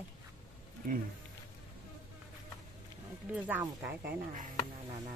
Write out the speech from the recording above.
Ừ. Đưa dao một cái là.